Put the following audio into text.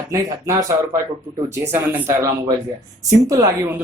15-16 ಸಾವಿರ ರೂಪಾಯಿ ಕೊಟ್ಬಿಟ್ಟು J7 ಅಂತ ಎಲ್ಲ ಮೊಬೈಲ್ಗೆ ಸಿಂಪಲ್ ಆಗಿ ಒಂದು.